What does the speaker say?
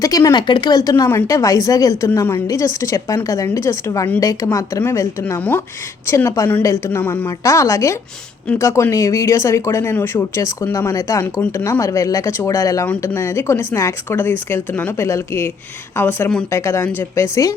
ఇంతకీ మేము ఎక్కడికి వెళ్తున్నామంటే వైజాగ్ వెళ్తున్నామండి. జస్ట్ చెప్పాను కదండి, జస్ట్ వన్ డేకి మాత్రమే వెళ్తున్నాము, చిన్న పనుండి వెళ్తున్నాం అనమాట. అలాగే ఇంకా కొన్ని వీడియోస్ అవి కూడా నేను షూట్ చేసుకుందాం అని అయితే అనుకుంటున్నా. మరి వెళ్ళాక చూడాలి ఎలా ఉంటుంది అనేది. కొన్ని స్నాక్స్ కూడా తీసుకెళ్తున్నాను, పిల్లలకి అవసరం ఉంటాయి కదా అని చెప్పేసి.